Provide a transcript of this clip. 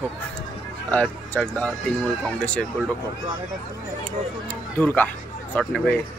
চাকদা তৃণমূল কংগ্রেসের গোলরক্ষক দুর্গা শট নেবে।